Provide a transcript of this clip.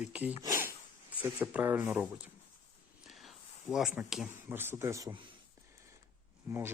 Який все це правильно робить. Власники Мерседесу можуть.